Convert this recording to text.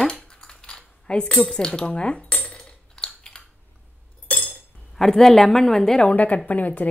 Ice cube சேர்த்துக்கோங்க. அடுத்ததாக lemon வந்து ரவுண்டாக கட் பண்ணி வச்சுருக்கேன்.